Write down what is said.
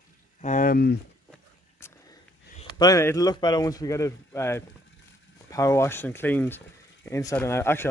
But anyway, it'll look better once we get it power washed and cleaned inside and out. Actually,